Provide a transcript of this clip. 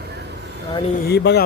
आणि ही बघा.